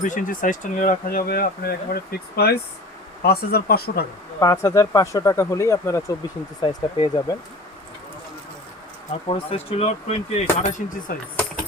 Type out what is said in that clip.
20 ইঞ্চি সাইজটা নিয়ে রাখা যাবে আপনার একবারে ফিক্স প্রাইস 5500 টাকা। 5500 টাকা হলেই আপনারা 24 ইঞ্চি সাইজটা পেয়ে যাবেন। তারপরে সাইজ ছিল 28, 28 ইঞ্চি সাইজ।